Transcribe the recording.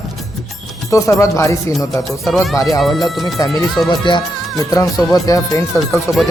तो सर्वात भारी सीन होता, तो सर्वात भारी आवडला. तुम्ही फॅमिलीसोबत या, मित्रांसोबत या, फ्रेंड सर्कलसोबत.